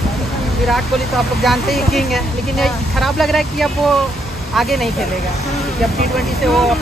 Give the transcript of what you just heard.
विराट कोहली तो आप लोग जानते ही किंग है, लेकिन ये खराब लग रहा है कि अब वो आगे नहीं खेलेगा, जब T20 से वो।